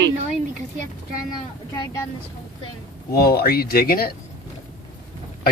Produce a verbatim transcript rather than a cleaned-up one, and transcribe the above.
Annoying because you have to drive down, drive down this whole thing. Well, are you digging it?